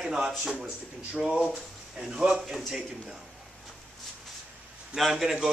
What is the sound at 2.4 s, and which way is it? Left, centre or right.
Speech, centre.